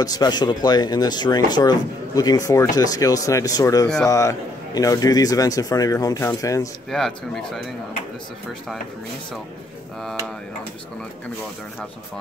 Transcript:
It's special to play in this rink. Sort of looking forward to the skills tonight to sort of do these events in front of your hometown fans. Yeah, it's going to be exciting. This is the first time for me, so I'm just gonna go out there and have some fun.